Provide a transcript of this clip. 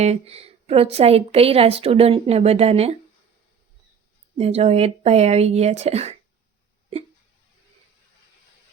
પ્રોત્સાહિત કર્યા સ્ટુડન્ટને બધાને. ને જો હેતભાઈ આવી ગયા છે.